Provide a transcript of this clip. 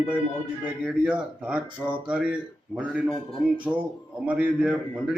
ભાઈ માવજીભાઈ ગેડિયા, ઢાંક સહકારી મંડળીનો પ્રમુખ છું. અમારી જે મંડળી.